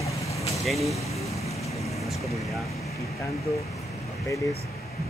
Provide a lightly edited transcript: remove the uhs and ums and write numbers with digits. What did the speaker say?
Como Jenny, como la demás comunidad, quitando papeles.